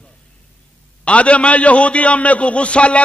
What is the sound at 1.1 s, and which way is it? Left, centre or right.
A man's voice, left.